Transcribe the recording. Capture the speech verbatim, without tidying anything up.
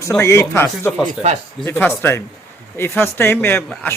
না এই first? This is the first time. এই ফার্স্ট টাইম, এই ফার্স্ট টাইম।